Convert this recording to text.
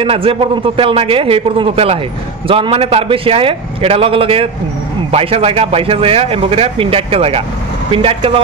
না যে পর্যন্ত তেল নাগে সেই পর্যন্ত তেল আহে, যখন মানে তার বেশি আহে এটা লগে লগে বাইশা জায়গা বাইশা যায় এমন করে পিনটা আটকে জায়গা, পিনটা আটকে যাওয়ার।